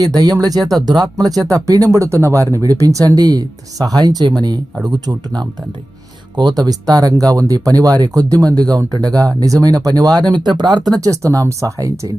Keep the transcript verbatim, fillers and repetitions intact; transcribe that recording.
దయ్యముల చేత, దురాత్మల చేత పీడింబడుతున్న వారిని విడిపించండి, సహాయం చేయమని అడుగుచూ ఉంటున్నాం తండ్రి. కోత విస్తారంగా ఉంది, పనివారే కొద్ది మందిగా ఉంటుండగా నిజమైన పనివారి నిమిత్తం ప్రార్థన చేస్తున్నాం, సహాయం చేయండి.